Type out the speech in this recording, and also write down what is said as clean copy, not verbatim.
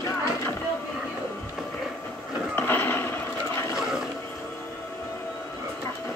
That could still be you.